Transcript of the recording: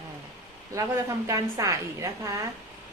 เราก็จะทำการสระอีกนะคะ